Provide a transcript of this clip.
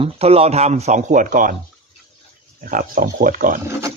ทดลองทำ2 ขวดก่อน นะครับ2 ขวดก่อน